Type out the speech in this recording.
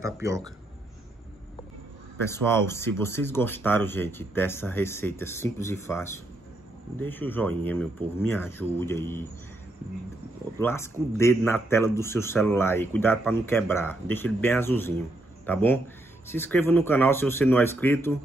Tapioca. Pessoal, se vocês gostaram, gente, dessa receita simples e fácil, deixa o joinha, meu povo, me ajude aí. Lasca o dedo na tela do seu celular aí, cuidado para não quebrar, deixa ele bem azulzinho, tá bom? Se inscreva no canal se você não é inscrito.